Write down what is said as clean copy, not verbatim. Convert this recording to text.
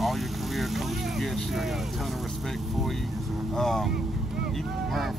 All your career, Coach Legetchie, I got a ton of respect for you. You learn.